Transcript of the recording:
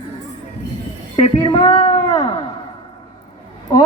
টেপির মা, ও।